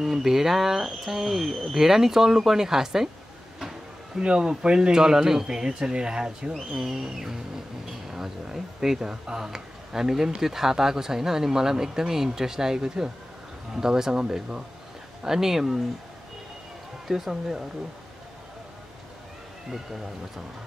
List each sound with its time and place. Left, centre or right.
0.0 s speech: centre
4.2 s speech: centre
6.5 s speech: centre
17.1 s speech: centre